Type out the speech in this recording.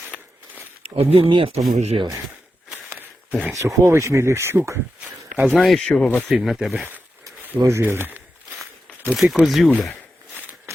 Одним містом ложили. Сухович, Міліщук. А знаєш, чого, Василь, на тебе ложили? Бо ти козюля.